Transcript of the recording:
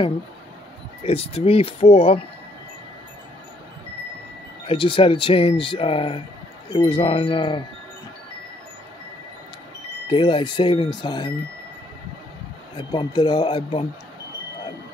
It's 3-4. I just had to change. It was on daylight savings time. I bumped it up. I bumped.